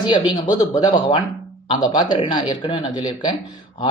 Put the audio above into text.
அப்படிங்கும்போது புத பகவான் அங்கே பார்த்தீங்கன்னா ஏற்கனவே நான் சொல்லியிருக்கேன்.